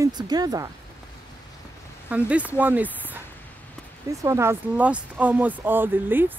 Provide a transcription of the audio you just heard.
Together. And this one has lost almost all the leaves.